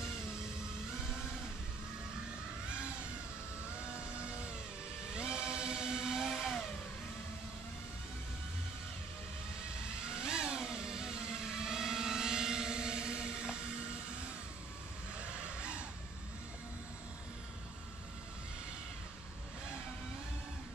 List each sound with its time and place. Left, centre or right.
2.7 s vehicle: right
5.1 s vehicle: centre
10.2 s vehicle: centre
15.1 s vehicle: right